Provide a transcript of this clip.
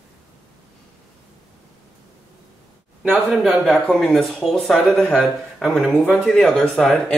Now that I'm done backcombing this whole side of the head, I'm going to move on to the other side.